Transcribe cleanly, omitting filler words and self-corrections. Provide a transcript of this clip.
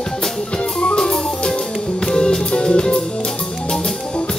(no speech)